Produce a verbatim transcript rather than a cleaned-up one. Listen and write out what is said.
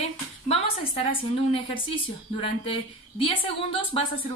Vamos a estar haciendo un ejercicio. Durante diez segundos vas a hacer